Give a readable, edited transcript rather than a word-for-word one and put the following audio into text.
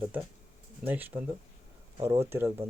ಇರುತ್ತೆ. ನೆಕ್ಸ್ಟ್ ಬಂದು ಅವ್ರು ಓದ್ತಿರೋದು ಬಂದು.